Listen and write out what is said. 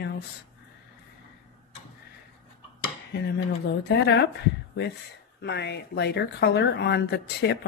Else. And I'm going to load that up with my lighter color on the tip.